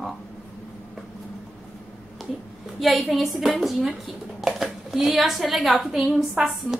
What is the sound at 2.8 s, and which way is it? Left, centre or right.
A woman's voice, centre.